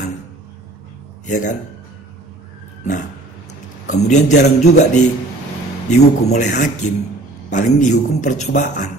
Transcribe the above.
Ya kan? Nah, kemudian jarang juga dihukum oleh hakim, paling dihukum percobaan.